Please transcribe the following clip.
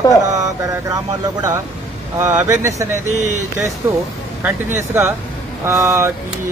గ్రామాల్లో కూడా అవేర్నెస్ అనేది చేస్తూ కంటిన్యూస్ గా ఈ.